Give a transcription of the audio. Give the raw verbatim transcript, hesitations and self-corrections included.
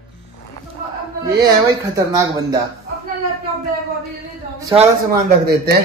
ये है भाई खतरनाक बंदा, अपना लैपटॉप बैग और ये ले जाओ। सारा सामान रख देते हैं।